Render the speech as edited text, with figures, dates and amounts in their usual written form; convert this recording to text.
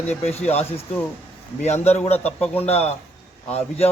అని చెప్పేసి ఆశిస్తూ మీ అందరూ కూడా తప్పకుండా విజయ.